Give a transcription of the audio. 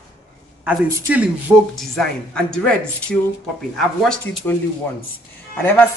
As in still in vogue design, and the red is still popping. I've washed it only once. I never.